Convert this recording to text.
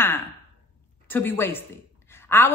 Time to be wasted. I